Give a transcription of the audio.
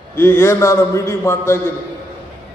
ಈಗೇನು ನಾನು ಮೀಟಿಂಗ್ ಮಾಡ್ತಾ ಇದ್ದೀನಿ.